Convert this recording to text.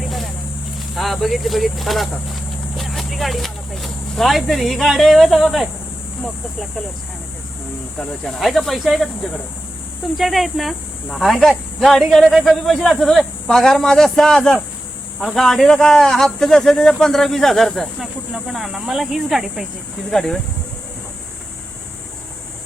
बघा ना. हा, बघितली बघितली, चला आता. असली गाडी मला पाहिजे. काय तरी ही गाडी आहे होय तेव्हा काय? मग कसला कलर छान आहे त्याचा. कलर छान आहे का? पैसे आहे का तुमच्याकडे? तुमच्याकडे आहेत ना? नाही काय, गाडी घ्यायला काय कमी पैसे लागतात होय? पगार माझा 6,000 आणि गाडीला काय हप्त्याच असेल त्याच्या 15-20 हजारचा. नाही, कुठनं पण आणा, मला हीच गाडी पाहिजे. तीच गाडी होय.